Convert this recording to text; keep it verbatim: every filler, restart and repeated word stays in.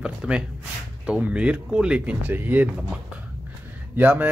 व्रत में। तो मेरे को लेकिन चाहिए नमक, या मैं।